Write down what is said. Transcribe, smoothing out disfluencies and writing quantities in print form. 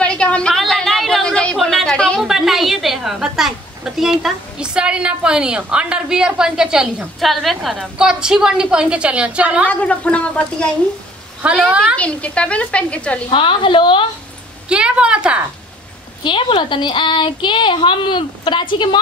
बड़ी के हमनी हाँ लगाई रहो फोन आज हमहू बताइए दे हम। बताई बतियाई ता। ई साड़ी ना पहनी, अंडर बियर पहन के चली हम। चलबे करब। कच्छी बंडी पहन के चली हम। चलो। लागल फोनवा बतियाई। हेलो। किन के तबे न पहन के चली। हाँ हेलो। के बोला था? के बोला तनी? के हम प्राची के।